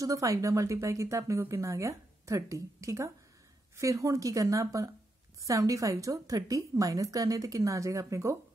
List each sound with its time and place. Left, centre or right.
0.0 s a woman's voice: right